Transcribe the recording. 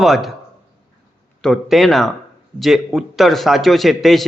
અવધ. તો તેના જે ઉત્તર સાચો છે તે છે.